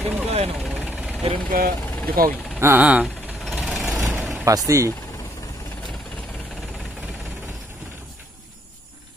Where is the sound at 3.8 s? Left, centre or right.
Right.